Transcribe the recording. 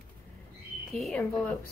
The envelopes.